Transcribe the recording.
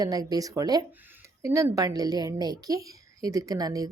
ಚೆನ್ನಾಗಿ ಬೇಯಿಸ್ಕೊಳ್ಳಿ. ಇನ್ನೊಂದು ಬಾಣಲೆಯಲ್ಲಿ ಎಣ್ಣೆ ಇಕ್ಕಿ ಇದಕ್ಕೆ ನಾನೀಗ.